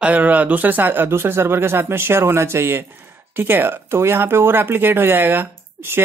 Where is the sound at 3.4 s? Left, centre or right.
Right.